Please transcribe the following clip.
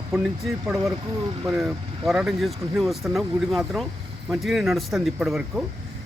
అప్పటి నుంచి ఇప్పటి వరకు మరి పోరాటం చేసుకుంటూనే వస్తున్నాం. గుడి మాత్రం మంచిగానే నడుస్తుంది ఇప్పటి వరకు.